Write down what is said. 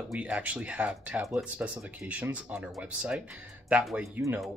We actually have tablet specifications on our website. That way you know